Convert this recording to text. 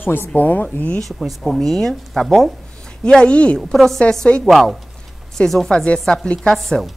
Com espuma, isso, com espuminha, tá bom? E aí, o processo é igual. Vocês vão fazer essa aplicação.